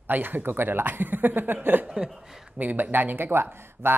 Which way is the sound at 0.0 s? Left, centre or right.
Right.